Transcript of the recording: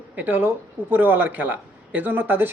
এটা হলো উপরেওয়ালার খেলা। এজন্য তাদের।